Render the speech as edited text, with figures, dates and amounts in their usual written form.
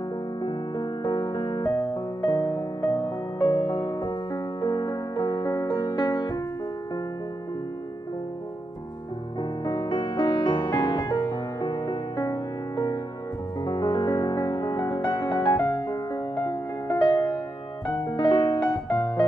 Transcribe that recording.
(no speech)